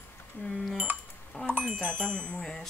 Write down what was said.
No, laitetaan tää tänne mun.